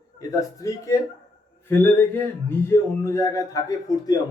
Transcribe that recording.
এ তার স্ত্রীকে ফেলে রেখে নিজে অন্য জায়গায় থাকে ফুর্তি।